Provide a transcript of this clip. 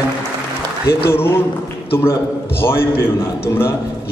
হে তরুণ, তোমরা ভয় পেও না, তোমরা।